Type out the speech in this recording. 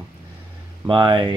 My